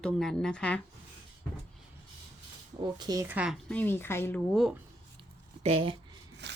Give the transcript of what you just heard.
ตรงนั้นนะคะ โอเคค่ะ ไม่มีใครรู้ แต่